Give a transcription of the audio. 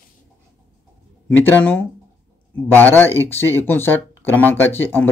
मित्रांनो, 12159 क्रमांकाचे.